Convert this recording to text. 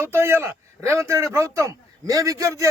ప్రభుత్వం ఇవ్వాల రేవంత్ రెడ్డి ప్రభుత్వం మేము విజ్ఞప్తి.